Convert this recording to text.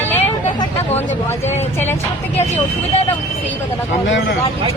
ব্যাপারটা কোন দেবো যে চ্যালেঞ্জ করতে গিয়ে যে অসুবিধাটা হচ্ছে, এই কথাটা কোন দেবো, আর কিছু।